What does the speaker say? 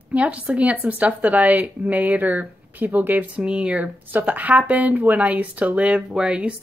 Yeah, just looking at some stuff that I made or people gave to me or stuff that happened when I used to live where I used